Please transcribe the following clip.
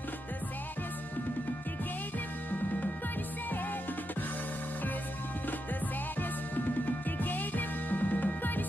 The sadness you gave me, what you said is the sadness you gave me, what you.